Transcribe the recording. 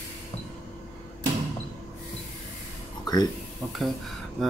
OK。 OK。